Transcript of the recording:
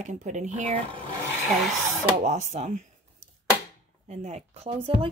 I can put in here. That is so awesome. And I close it like